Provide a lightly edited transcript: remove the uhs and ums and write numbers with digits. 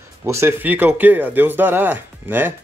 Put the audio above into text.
Você fica o quê? A Deus dará, né?